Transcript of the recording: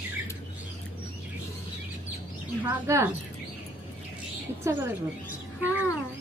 ভাগা ইচ্ছা করে করছে। হ্যাঁ।